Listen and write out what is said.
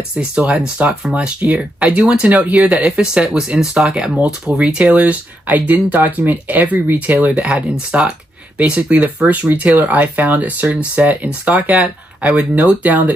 They still had in stock from last year. I do want to note here that if a set was in stock at multiple retailers, I didn't document every retailer that had in stock. Basically, the first retailer I found a certain set in stock at, I would note down that